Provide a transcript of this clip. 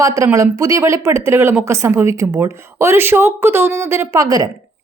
പാത്രങ്ങളും പുതിയ വെളിപ്പെടുത്തലുകളും ഒക്കെ സംഭവിക്കുമ്പോൾ ഒരു ഷോക്ക് തോന്നുന്നതിന് പകരം